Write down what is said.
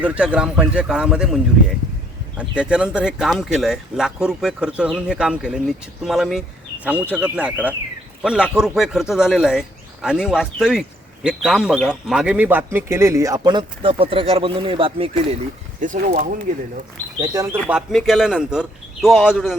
अगोदरच्या ग्रामपंचायत काळामध्ये मंजुरी आहे आणि त्याच्यानंतर हे काम केलं आहे. लाखो रुपये खर्च घालून हे काम केलं आहे. निश्चित तुम्हाला मी सांगू शकत नाही आकडा, पण लाखो रुपये खर्च झालेला आहे. आणि वास्तविक हे काम बघा, मागे मी बातमी केलेली, आपणच पत्रकार बंधूंनी बातमी केलेली, हे सगळं वाहून गेलेलं. त्याच्यानंतर बातमी केल्यानंतर तो आवाज उठवला.